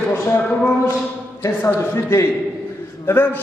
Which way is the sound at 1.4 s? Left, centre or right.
Left.